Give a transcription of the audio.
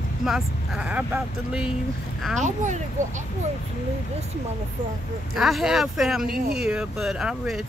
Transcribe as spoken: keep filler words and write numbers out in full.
My, I about to leave. I'm, I want to go. I want to leave this motherfucker. I have family here, but I'm ready.